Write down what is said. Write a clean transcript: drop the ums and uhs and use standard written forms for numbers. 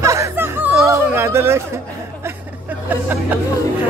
Oo nga, talaga.